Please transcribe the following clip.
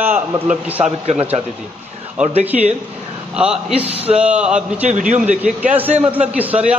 मतलब कि साबित करना चाहती थी। और देखिए आप नीचे वीडियो में देखिए कैसे मतलब कि सरेआम।